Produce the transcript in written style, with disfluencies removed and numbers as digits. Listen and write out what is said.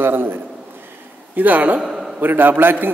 എന്ന് വരും. ഇതാണ് ഒരു ഡബിൾ ആക്ടിങ്.